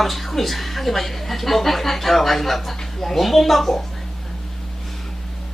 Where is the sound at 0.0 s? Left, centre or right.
Centre.